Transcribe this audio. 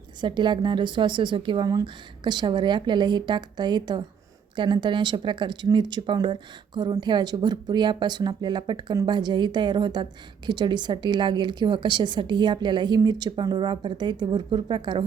साठी लागणारं सॉस असो किंवा मग कशावरही आपल्याला हे टाकता येतं. त्यानंतर अशा प्रकारची मिरची पावडर करून ठेवायची. भरपूर यापासून आपल्याला पटकन भाज्याही तयार होतात. खिचडीसाठी लागेल किंवा कशासाठीही आपल्याला ही मिरची पावडर वापरता येते. भरपूर प्रकार.